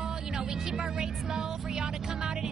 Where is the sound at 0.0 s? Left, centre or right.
Right.